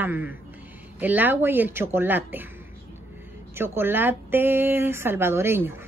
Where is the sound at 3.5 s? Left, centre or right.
Centre.